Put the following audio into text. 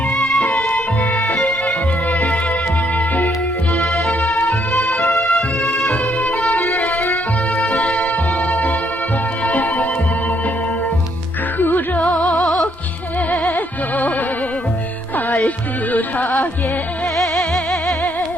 그렇게도 알뜰하게.